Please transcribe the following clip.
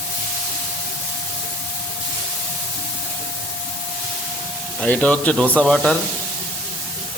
আর এটা হচ্ছে ধোসা বাটার।